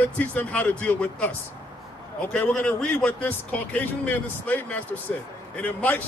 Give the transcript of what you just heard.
Teach them how to deal with us. Okay, we're going to read what this Caucasian man, this slave master, said. And it might